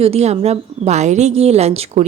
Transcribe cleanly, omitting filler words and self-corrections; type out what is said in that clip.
যদি আমরা বাইরে গিয়ে লাঞ্চ করি।